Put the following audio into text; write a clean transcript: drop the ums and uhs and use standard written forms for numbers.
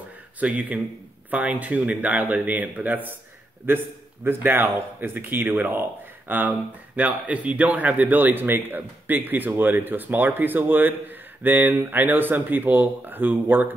So you can fine tune and dial it in. But that's this dowel is the key to it all. Now, if you don't have the ability to make a big piece of wood into a smaller piece of wood, then I know some people who work